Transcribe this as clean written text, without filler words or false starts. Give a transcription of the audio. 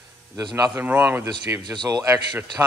There's nothing wrong with this Jeep, it's just a little extra time.